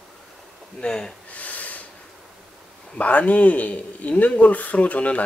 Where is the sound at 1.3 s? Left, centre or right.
Left.